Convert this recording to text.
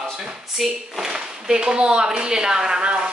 ¿Ah, sí? Sí, de cómo abrirle la granada.